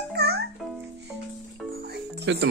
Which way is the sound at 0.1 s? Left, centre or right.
Right.